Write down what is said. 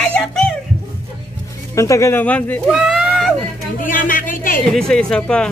Ang tagal naman. Wow! Hindi nga makita eh. Inisa-isa pa.